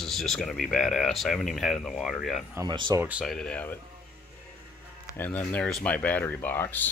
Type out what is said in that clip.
This is just going to be badass. I haven't even had it in the water yet. I'm so excited to have it. And then there's my battery box.